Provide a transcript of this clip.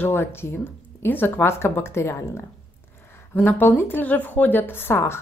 Желатин и закваска бактериальная. В наполнитель же входят сахар.